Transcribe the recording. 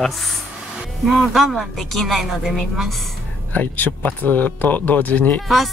す。もう我慢できないので見ます。はい、出発と同時に。バス。